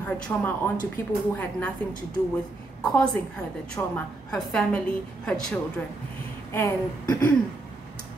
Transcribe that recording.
Her trauma onto people who had nothing to do with causing her the trauma, her family, her children. And